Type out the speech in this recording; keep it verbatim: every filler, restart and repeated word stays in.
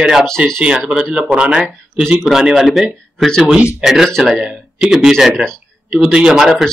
अरे आपसे यहाँ से पता चला पुराना है तो इसी पुराने वाले पे फिर से वही एड्रेस चला जाएगा, ठीक है, बेस एड्रेस, ठीक है। तो ये हमारा फिर।